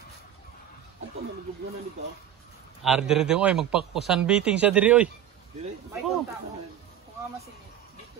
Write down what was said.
Ato man magbugnanan dito. Ar diri din oy, magpakusan beating siya diri oy. May konta ko. Kung ama si dito.